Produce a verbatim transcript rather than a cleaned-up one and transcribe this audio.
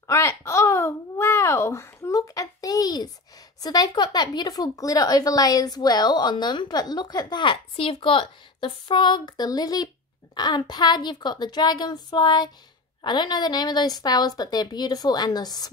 All right, oh wow, look at these. So they've got that beautiful glitter overlay as well on them, but look at that. So you've got the frog, the lily um, pad, you've got the dragonfly. I don't know the name of those flowers, but they're beautiful, and the